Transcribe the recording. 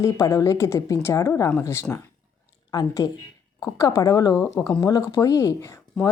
పడవలోకి తెప్పించాడు రామకృష్ణ. అంతే, కుక్క పడవలో ఒక మూలకు పోయి.